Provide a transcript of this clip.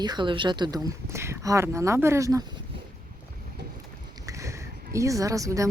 Їхали вже додому. Гарна набережна. І зараз будемо.